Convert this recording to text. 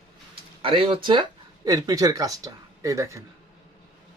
আর এই হচ্ছে এর পিঠের কাজটা, এই দেখেন।